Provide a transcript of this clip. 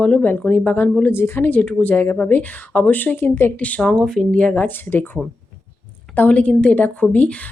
বলো, ব্যালকনি বাগান বলো, যেখানে যেটুকু জায়গা পাবে অবশ্যই কিন্তু একটি সং অফ ইন্ডিয়া গাছ রেখো, তাহলে কিন্তু এটা খুবই।